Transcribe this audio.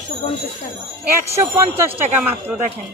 150 টাকা। 150 টাকা মাত্র দেখেন।